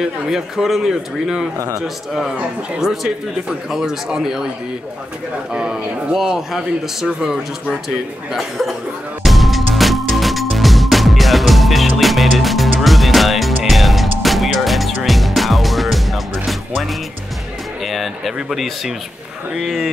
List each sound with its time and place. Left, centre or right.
0.0 s speech: centre
2.8 s speech: centre
5.5 s speech: centre
9.2 s music: centre
17.8 s speech: centre